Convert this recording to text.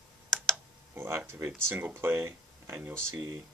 We'll activate single play and you'll see